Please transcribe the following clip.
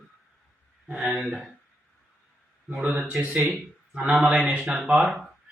And మూడోది వచ్చేసి Annamalai national park.